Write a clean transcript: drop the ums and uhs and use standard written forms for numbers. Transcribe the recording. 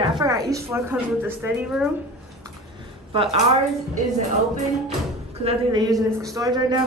I forgot each floor comes with a study room, but ours isn't open because I think they're using it for storage right now.